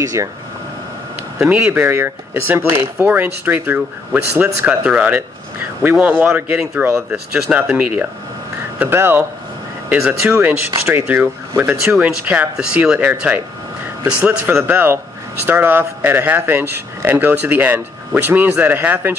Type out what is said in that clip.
Easier. The media barrier is simply a 4-inch straight through with slits cut throughout it. We want water getting through all of this, just not the media. The bell is a 2-inch straight through with a 2-inch cap to seal it airtight. The slits for the bell start off at a half inch and go to the end, which means that a half inch